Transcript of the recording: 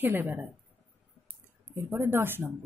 খেলে বেড়ায়। এরপরে 10 নম্বর।